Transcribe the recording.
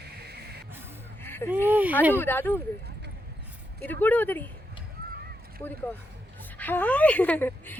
അത് ഊത്, അത് ഊത്, ഇത് കൂടി ഊതടി, ഊതിക്കോ. ഹായ്.